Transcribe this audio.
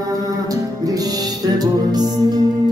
Když tě bolest.